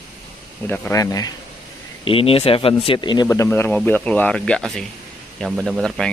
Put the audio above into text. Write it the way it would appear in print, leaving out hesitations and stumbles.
Udah keren ya. Ini 7 seat, ini benar-benar mobil keluarga sih. Yang benar-benar pengen.